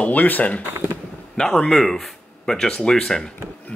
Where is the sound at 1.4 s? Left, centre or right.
Centre.